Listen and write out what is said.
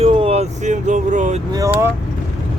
Всім доброго дня.